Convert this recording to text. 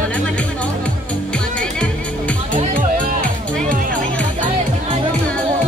兩個跳舞，華仔咧。